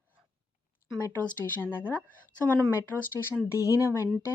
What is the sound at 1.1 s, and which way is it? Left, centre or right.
A woman's voice, left.